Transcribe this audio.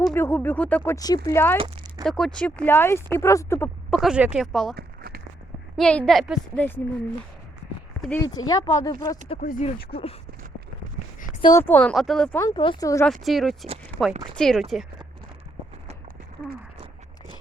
Бігу, бігу, тако чіпляюсь і просто тупо покажу, як я впала. Ні, дай знімай мене. І дивіться, я падаю просто таку зірочку. З телефоном, а телефон просто лежав в цій руці. Ой, в цій руці.